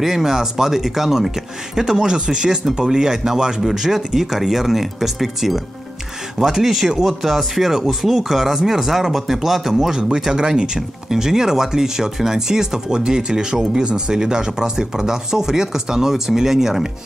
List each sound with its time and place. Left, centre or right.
0.0 s speech: centre
6.6 s speech: centre